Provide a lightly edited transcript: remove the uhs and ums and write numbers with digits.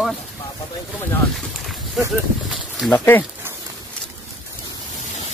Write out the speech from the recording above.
Papatayin ko naman yan. Laki.